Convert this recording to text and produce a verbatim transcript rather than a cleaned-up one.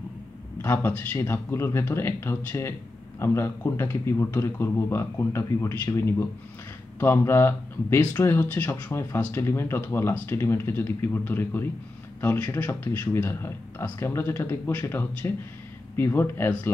ধাপ আছে, সেই ধাপগুলোর ভেতরে একটা হচ্ছে আমরা কোনটাকে পিভট ধরে করব বা কোনটা পিভট হিসেবে নিব। তো আমরা বেস্ট ওয়ে হচ্ছে সবসময় ফার্স্ট এলিমেন্ট অথবা লাস্ট এলিমেন্টকে যদি পিভট ধরে করি তাহলে সেটা সবথেকে সুবিধার হয়। আজকে আমরা যেটা দেখব সেটা হচ্ছে পিভট অ্যাজ।